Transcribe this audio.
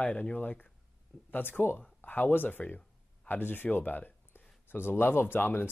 And you're like, that's cool. How was it for you? How did you feel about it? So there's a level of dominance.